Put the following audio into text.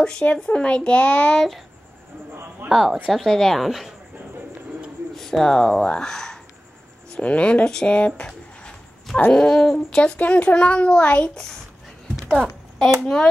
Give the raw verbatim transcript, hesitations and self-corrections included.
Ship for my dad. Oh, it's upside down. So, uh, it's my Mando ship. I'm just gonna turn on the lights. Don't ignore.